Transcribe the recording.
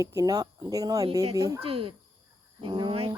กินเนาะเด็กน้อย มีแต่ เบบี ต้มจืดเด็กน้อย